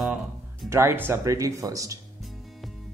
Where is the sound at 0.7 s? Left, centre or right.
Right.